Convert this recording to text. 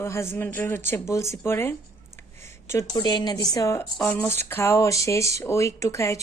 হাজবেন্ডের হচ্ছে বলছি পরে চটপটি আইনা দিছে, অলমোস্ট খাওয়া শেষ, ও একটু খায়।